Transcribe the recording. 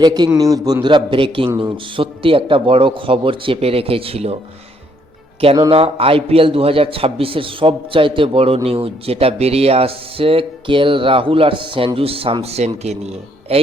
Breaking news বন্ধুরা, breaking news. সত্যি একটা বড় খবর চেপে রেখেছিল, কেননা আইপিএল 2026-এর সবচাইতে বড় নিউজ যেটা বেরিয়ে আসছে কেএল রাহুল আর সঞ্জু স্যামসনকে নিয়ে।